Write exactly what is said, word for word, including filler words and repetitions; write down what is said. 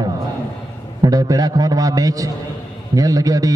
नोडे पेड़ा खो नोआ match nail लगे। अडी।